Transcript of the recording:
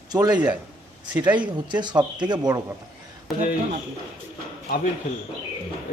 চলে যায়, সেটাই হচ্ছে সব থেকে বড় কথা। আবির খেললো।